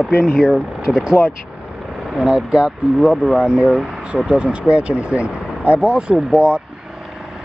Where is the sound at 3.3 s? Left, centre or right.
Centre.